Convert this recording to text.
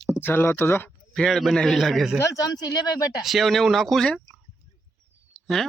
ચાલો તો જો ભેળ બનાવી લાગે છે. ચલ ચમચી લે ભાઈ બટા. સેવ ને એવું નાખવું છે? હે?